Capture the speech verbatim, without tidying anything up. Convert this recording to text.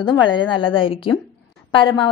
വളരെ നല്ലതായിരിക്കും. പരമാവധി.